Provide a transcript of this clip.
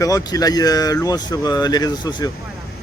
Espérant qu'il aille loin sur les réseaux sociaux. Voilà.